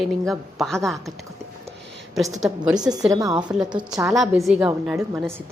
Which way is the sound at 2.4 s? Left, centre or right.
Centre.